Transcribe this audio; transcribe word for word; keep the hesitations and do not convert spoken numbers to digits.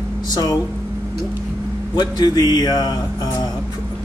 So, what do the uh, uh,